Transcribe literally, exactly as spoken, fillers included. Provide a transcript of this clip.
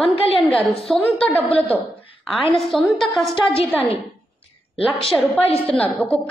పవన్ కళ్యాణ్ గారు సొంత డబ్బులతో ఆయన సొంత కష్టార్జితాన్ని లక్ష రూపాయలు ఇస్తున్నారు ఒక్కొక్క.